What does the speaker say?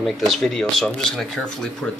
Make this video, so I'm just going to carefully put it